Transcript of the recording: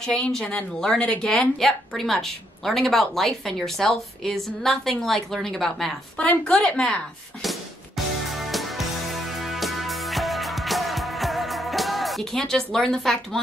Change and then learn it again? Yep, pretty much. Learning about life and yourself is nothing like learning about math. But I'm good at math. You can't just learn the fact once.